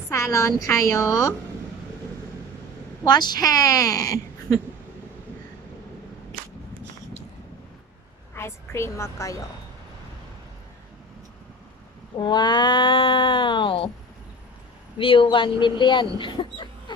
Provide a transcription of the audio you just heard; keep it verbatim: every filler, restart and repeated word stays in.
살론 가요. Wash hair. 아이스크림 먹어요. Wow. View one million.